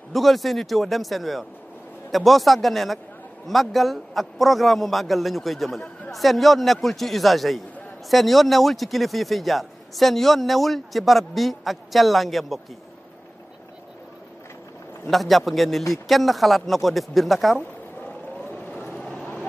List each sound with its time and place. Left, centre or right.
0.1 s speech: centre
15.0 s speech: centre